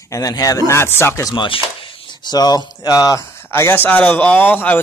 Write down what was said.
and then have it not suck as much. So I guess out of all, I would